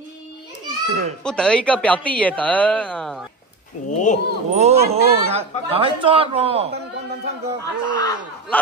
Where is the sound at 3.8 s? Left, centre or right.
Left.